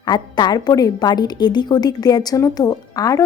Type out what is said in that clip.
আর তারপরে বাড়ির এদিক ওদিক দেওয়ার জন্য তো আরও।